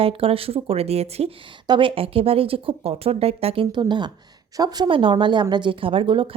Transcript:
Diet করা শুরু করে দিয়েছি। তবে একেবারেই যে খুব কঠোর ডায়েট তা কিন্তু না। সবসময় নর্মালি আমরা যে খাবারগুলো খাই।